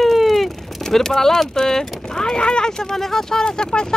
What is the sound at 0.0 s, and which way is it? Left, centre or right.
Speech, centre.